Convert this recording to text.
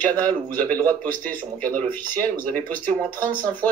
Canal où vous avez le droit de poster sur mon canal officiel, vous avez posté au moins 35 fois.